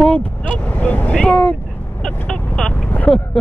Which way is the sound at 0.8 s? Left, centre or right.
Left.